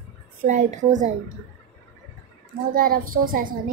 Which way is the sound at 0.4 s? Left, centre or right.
Right.